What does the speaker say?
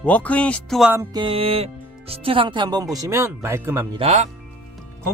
Walk-in 시트와 함께 시트 상태 한번 보시면 말끔합니다.